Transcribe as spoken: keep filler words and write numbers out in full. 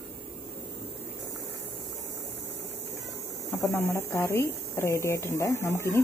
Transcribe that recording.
അപ്പം നമ്മുടെ കറി റെഡി ആയിട്ടുണ്ട്. നമുക്കിനി